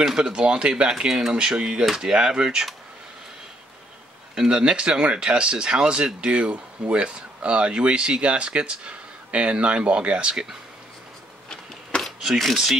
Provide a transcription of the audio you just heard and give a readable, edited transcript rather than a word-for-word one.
I'm going to put the Volante back in and I'm going to show you guys the average. And the next thing I'm going to test is how does it do with UAC gaskets and 9-ball gasket. So you can see.